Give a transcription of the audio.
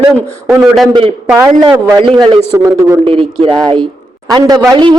உன் உடம்பில் பல வலிகளை சுமந்து கொண்டிருக்கிறாய். அந்த வலிகள்.